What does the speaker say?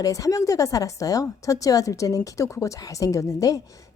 삼형제가 살았어요. 첫째와 둘째는 키도 크고 잘생겼는데